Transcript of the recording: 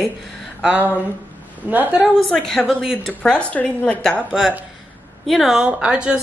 Not that I was like heavily depressed or anything like that, but you know,